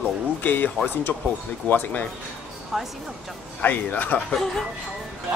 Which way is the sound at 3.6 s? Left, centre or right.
Left.